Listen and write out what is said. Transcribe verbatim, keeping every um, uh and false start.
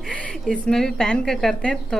इसमें भी पहन कर करते हैं। तो।